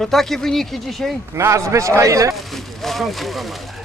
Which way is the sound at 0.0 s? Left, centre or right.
Centre.